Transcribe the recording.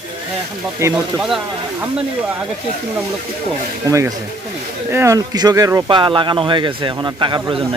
হ্যাঁ, এখন এই মুহূর্তে বাজার আমদানি আগের চেয়ে তুলনামূলক খুব কম। কমে গেছে। কমে গেছে। এখন কৃষকের রোপা লাগানো হয়ে গেছে, এখন আর টাকার প্রয়োজন নাই।